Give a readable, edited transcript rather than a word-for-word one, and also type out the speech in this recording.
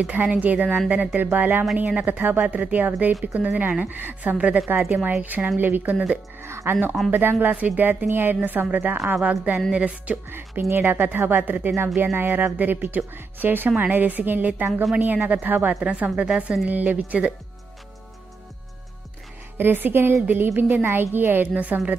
സംവിധാനം ചെയ്ത നന്ദനത്തിൽ ബാലാമണി എന്ന കഥാപാത്രത്തെ അവതരിപ്പിക്കുന്നതിനാണ് സംവൃതക്ക് ആദ്യമായി ക്ഷണം ലഭിക്കുന്നത്. അന്ന് 9ാം ക്ലാസ് വിദ്യാർത്ഥിനിയായിരുന്ന സംവൃത ആ വാഗ്ദാനം നിരസിച്ചു. പിന്നീട് ആ കഥാപാത്രത്തെ നവ്യ നായർ അവതരിപ്പിച്ചു. ശേഷമാണ് രസികനിലെ തങ്കമണി എന്ന കഥാപാത്രം സംവൃത സുനിലിന് ലഭിച്ചത്. രസികനിൽ ദിലീപിന്റെ നായികയായിരുന്നു സംവൃത.